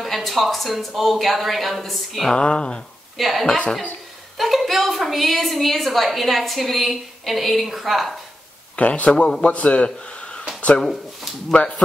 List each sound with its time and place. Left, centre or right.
0.0 s a woman's voice: centre
2.3 s speech: centre
3.2 s a woman's voice: centre
3.4 s a woman's voice: centre
4.4 s a woman's voice: centre
8.7 s a man's voice: left
10.8 s a woman's voice: centre
11.6 s speech: left